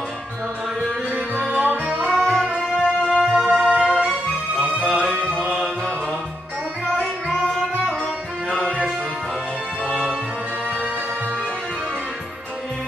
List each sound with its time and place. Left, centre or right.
1.5 s music: right
2.8 s music: centre
3.3 s music: centre
7.0 s music: centre